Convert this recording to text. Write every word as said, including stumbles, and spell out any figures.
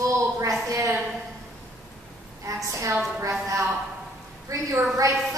Full breath in. Exhale the breath out. Bring your right